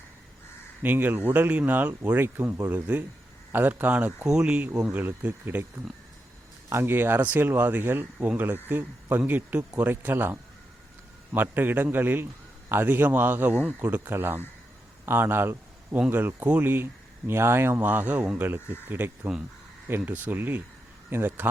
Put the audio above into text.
நீங்கள் உடலினால் உழைக்கும் பொழுது அதற்கான கூலி உங்களுக்கு கிடைக்கும். அங்கே அரசியல்வாதிகள் உங்களுக்கு பங்கிட்டு குறைக்கலாம், மற்ற இடங்களில் அதிகமாகவும் கொடுக்கலாம். ஆனால் உங்கள் கூலி நியாயமாக உங்களுக்கு கிடைக்கும் என்று சொல்லி இந்த.